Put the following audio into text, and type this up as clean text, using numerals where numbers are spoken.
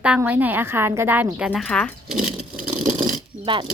ตั้งไว้ในอาคารก็ได้เหมือนกันนะคะ แบต